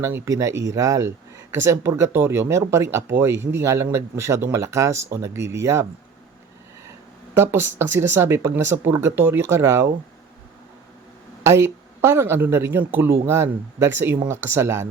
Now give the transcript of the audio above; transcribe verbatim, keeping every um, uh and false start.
Ang ipinairal. Kasi ang purgatorio, meron pa ring apoy, hindi nga lang nag, masyadong malakas o nagliliyab. Tapos, ang sinasabi, pag nasa purgatorio ka raw, ay parang ano na rin yun, kulungan dahil sa iyong mga kasalanan.